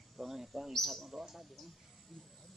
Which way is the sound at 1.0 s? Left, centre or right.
Centre.